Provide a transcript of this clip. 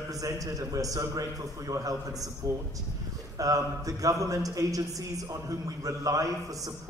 Represented, and we're so grateful for your help and support. The government agencies on whom we rely for support.